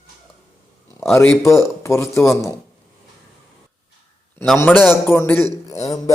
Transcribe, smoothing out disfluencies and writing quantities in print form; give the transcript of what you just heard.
അറിയിപ്പ് പുറത്തു വന്നു. നമ്മുടെ അക്കൗണ്ടിൽ.